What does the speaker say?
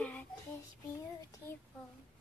That is beautiful.